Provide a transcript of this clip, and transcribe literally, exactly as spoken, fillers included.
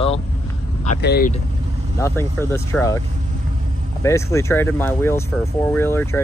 Well, I paid nothing for this truck. I basically traded my wheels for a four-wheeler, traded